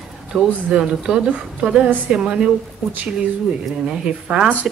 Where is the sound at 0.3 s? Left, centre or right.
Centre.